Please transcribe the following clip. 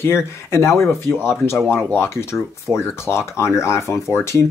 Here, and now we have a few options I want to walk you through for your clock on your iPhone 14.